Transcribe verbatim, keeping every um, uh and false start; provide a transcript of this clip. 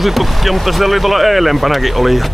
Kuusitukkia, mutta sitä oli tuolla eilenpänäkin oli.